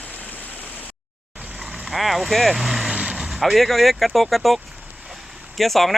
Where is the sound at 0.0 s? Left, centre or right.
Left.